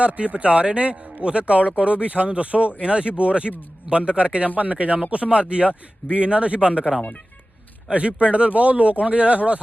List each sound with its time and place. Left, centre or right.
0.0 s a man's voice: right